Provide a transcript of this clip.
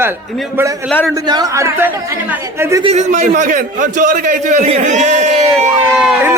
ഇനി ഇവിടെ എല്ലാരും ഉണ്ട്. ഞാൻ അടുത്ത, this is my മകൻ. അവൻ ചോറ് കഴിച്ചു വരികയാണ്.